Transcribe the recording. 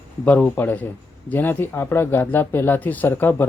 ભરવું પડે છે, જેનાથી આપણા ગાદલા પહેલાંથી સરખા.